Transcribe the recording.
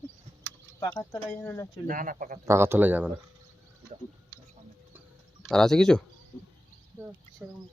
পাকার তলায় যেন না চলে। না না, পাকা পাকা তোলা যাবে না। আর আছে কিছু? সেরকম।